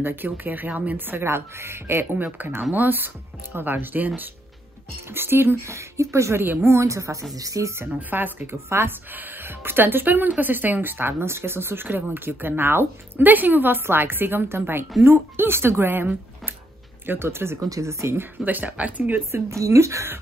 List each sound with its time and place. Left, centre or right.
0.0 s speech: right
1.2 s speech: right
2.1 s speech: right
5.1 s speech: right
5.6 s speech: right
6.4 s speech: right
6.7 s a woman's voice: right
7.9 s speech: right
17.0 s speech: right
18.4 s speech: right
19.3 s speech: right